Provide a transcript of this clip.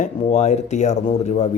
3600 രൂപ.